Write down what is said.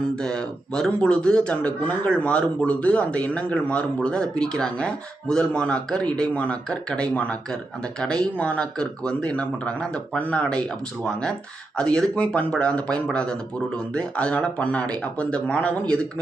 அந்த வரும் பொழுது தன்னுடைய குணங்கள் மாறும் பொழுது, அந்த எண்ணங்கள் மாறும் பொழுது அதை பிரிக்கிறாங்க. முதல் மாணாக்கர், இடை மாணாக்கர், கடை மாணாக்கர். அந்த கடை மாணாக்கருக்கு வந்து என்ன பண்ணுறாங்கன்னா, அந்த பன்னாடை அப்படின்னு சொல்லுவாங்க. அது எதுக்குமே பயன்படாத அந்த பொருள் வந்து, அதனால பன்னாடை. அப்போ இந்த மாணவன் எதுக்குமே.